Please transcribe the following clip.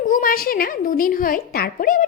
ঘুম আসে না, দুদিন হয়, তারপরে আবার।